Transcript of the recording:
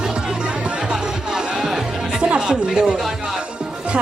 สนับสนุนโดย